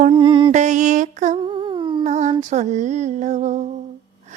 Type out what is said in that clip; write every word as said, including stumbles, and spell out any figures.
கொண்ட ஏக்கம் நான் சொல்லவோ.